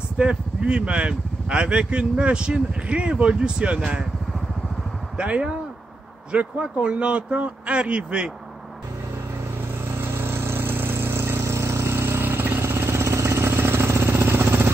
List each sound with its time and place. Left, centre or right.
0.2 s speech: right
5.1 s speech: right
9.8 s vehicle: right